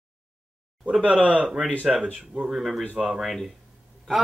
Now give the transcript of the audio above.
What about Randy Savage? What were your memories of Randy?